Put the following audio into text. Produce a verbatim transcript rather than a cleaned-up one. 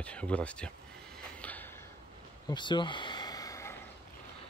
Вырасти. Ну все.